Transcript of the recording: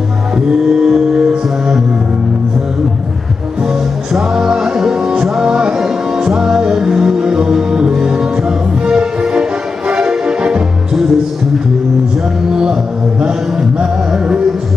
It's an illusion. Try, try, try, and you will only come to this conclusion. Love and marriage.